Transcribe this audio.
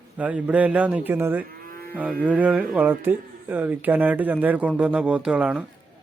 ഇവിടെയെല്ലാം നിൽക്കുന്നത് വീടുകളിൽ വളർത്തി വിൽക്കാനായിട്ട് ചന്തയിൽ കൊണ്ടുവന്ന പോത്തുകളാണ്.